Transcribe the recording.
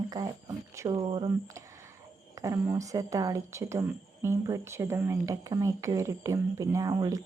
ആയപ്പം ചോറും കർമൂസ താളിച്ചതും മീൻ പൊരിച്ചതും വെണ്ടക്ക മെഴുക്ക് പുരട്ടിയും പിന്നെ ഉള്ളി.